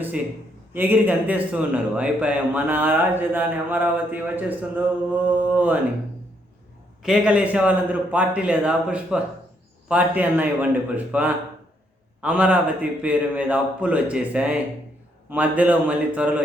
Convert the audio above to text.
చూసి ఎగిరి గంతేస్తూ ఉన్నారు. అయిపోయా మన రాజధాని అమరావతి వచ్చేస్తుందో అని కేకలేసే వాళ్ళందరూ పార్టీ లేదా పుష్ప, పార్టీ అన్న ఇవ్వండి పుష్ప, అమరావతి పేరు మీద అప్పులు వచ్చేసాయి, మధ్యలో మళ్ళీ త్వరలో.